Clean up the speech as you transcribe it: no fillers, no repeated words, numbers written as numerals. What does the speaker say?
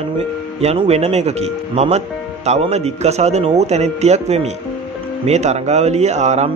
යනු වෙනම එකකි. මම තවම දික්කසාද නොවූ තැනැත්තියක් වෙමි. මේ තරඟාවලියේ ආරම්භ.